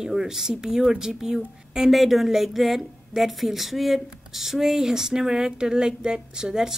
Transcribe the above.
Or CPU or GPU, and I don't like that. That feels weird. Sway has never acted like that, so that's